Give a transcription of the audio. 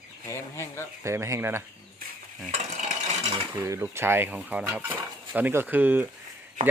แผลมันแห้งแล้ว แผลไม่แห้งแล้วนะ นี่คือลูกชายของเขานะครับ ตอนนี้ก็คือ